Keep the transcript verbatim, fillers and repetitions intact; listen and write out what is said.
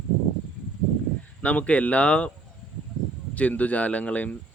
നമുക്ക് എല്ലാ ജന്തുജാലങ്ങളെയും.